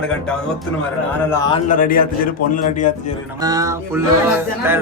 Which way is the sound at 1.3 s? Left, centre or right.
Centre.